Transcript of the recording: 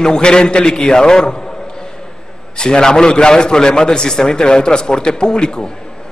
Un gerente liquidador. Señalamos los graves problemas del sistema integrado de transporte público.